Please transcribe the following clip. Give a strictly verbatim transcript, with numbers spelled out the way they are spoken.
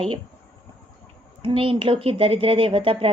నీ ఇంట్లోకి దరిద్ర దేవత.